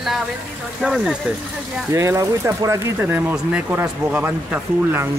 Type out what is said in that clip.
La vendiste. Y en el agüita por aquí tenemos nécoras, bogavante azul,